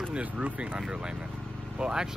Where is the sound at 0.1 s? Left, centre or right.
Right.